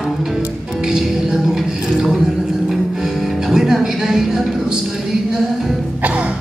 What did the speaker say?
Que llega el amor, toda la salud, la buena vida y la prosperidad.